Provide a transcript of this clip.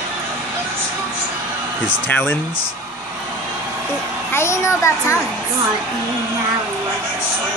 His talons. How do you know about talons?